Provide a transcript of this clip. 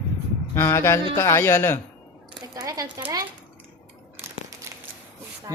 Ha, akan lekak ayo lah. Tekak dah, tekak dah.